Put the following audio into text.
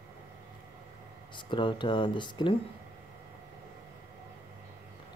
Scroll down the screen.